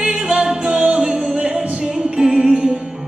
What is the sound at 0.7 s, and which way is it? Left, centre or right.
Music, right.